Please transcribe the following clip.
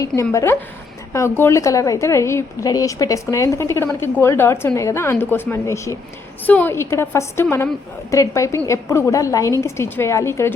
8 number gold colour అయితే ready చేసి పెట్టేసుకున్నాను. ఎందుకంటే ఇక్కడ మనకి గోల్డ్ డాట్స్ ఉన్నాయి కదా, అందుకోసం అనేసి. సో ఇక్కడ ఫస్ట్ మనం థ్రెడ్ పైపింగ్ ఎప్పుడు కూడా లైనింగ్కి స్టిచ్ వేయాలి. ఇక్కడ.